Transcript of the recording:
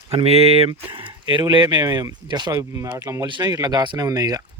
మనం ఏం ఎరువులు ఏమి జస్ట్ అట్లా మొలిచినాయి, ఇట్లా కాస్తూనే ఉన్నాయి ఇక.